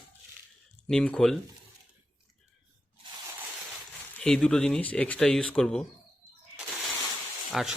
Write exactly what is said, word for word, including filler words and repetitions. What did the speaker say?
নিমখোল, এই দুটো জিনিস এক্সট্রা ইউজ করব। আর।